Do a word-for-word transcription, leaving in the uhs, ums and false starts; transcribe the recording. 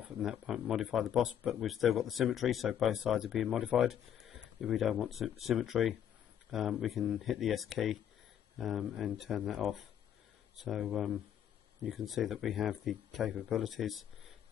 And that won't modify the boss, but we've still got the symmetry, so both sides are being modified. If we don't want symmetry, um, we can hit the S key um, and turn that off. So um, you can see that we have the capabilities.